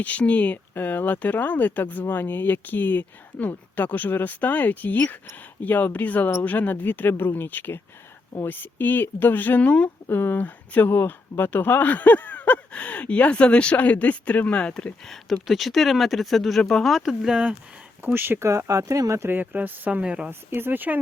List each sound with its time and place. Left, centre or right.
0.0 s speech: left
0.7 s speech: left
10.1 s speech: left
15.0 s speech: centre
17.0 s speech: centre
18.0 s speech: right
18.3 s speech: right
19.3 s speech: right
20.0 s speech: right
20.5 s speech: right